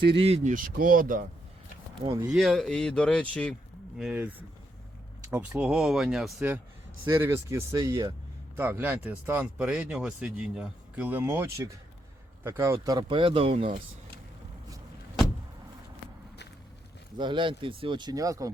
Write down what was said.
Рідні, Шкода. Вон, є і, до речі, обслуговування, все, сервіски, все є. Так, гляньте, стан переднього сидіння, килимочок, така от торпеда у нас. Загляньте всі оченятка.